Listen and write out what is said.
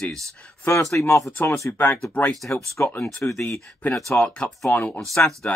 Firstly, Martha Thomas, who bagged the brace to help Scotland to the Pinatar Cup final on Saturday.